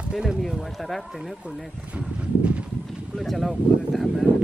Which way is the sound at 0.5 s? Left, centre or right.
Centre.